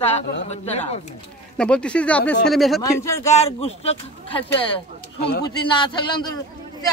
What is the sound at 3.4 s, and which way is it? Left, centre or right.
Speech, left.